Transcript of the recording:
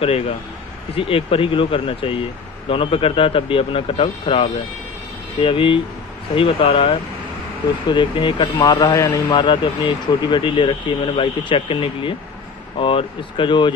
करेगा, किसी एक पर ही ग्लो करना चाहिए। दोनों पे करता है तब भी अपना कटआउट ख़राब है। तो ये अभी सही बता रहा है, तो उसको देखते हैं कट मार रहा है या नहीं मार रहा है। तो अपनी एक छोटी बैटरी ले रखी है मैंने बाइक को चेक करने के लिए, और इसका जो